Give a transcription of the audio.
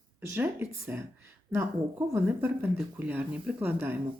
Ж і С. На око вони перпендикулярні. Прикладаємо.